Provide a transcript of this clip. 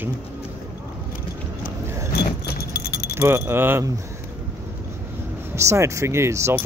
But the sad thing is, I've